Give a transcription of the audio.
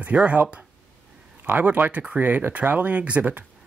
With your help, I would like to create a traveling exhibit